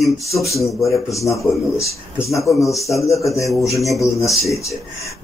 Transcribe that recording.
Собственно говоря, познакомилась. Познакомилась тогда, когда его уже не было на свете.